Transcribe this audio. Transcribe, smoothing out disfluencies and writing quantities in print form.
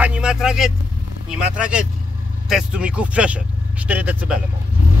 Nie ma tragedii, nie ma tragedii. Test tłumików przeszedł. 4 decybele mam.